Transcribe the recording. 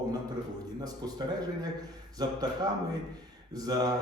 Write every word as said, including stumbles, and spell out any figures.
На природі, на спостереженнях за птахами, за.